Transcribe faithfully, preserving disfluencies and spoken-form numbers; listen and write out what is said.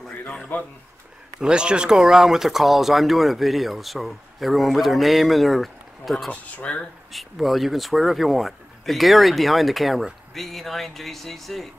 Right on the button. Let's just go around with the calls. I'm doing a video, so everyone with their name and their, their call. Want us to swear? Well, you can swear if you want. Gary behind the camera. B E nine J C C.